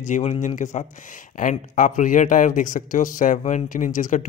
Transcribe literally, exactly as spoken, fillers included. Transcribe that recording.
जे one engine के साथ। And आप रियर टायर देख सकते हो सेवनटीन इंचेस का।